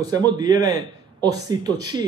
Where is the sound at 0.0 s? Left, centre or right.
Centre.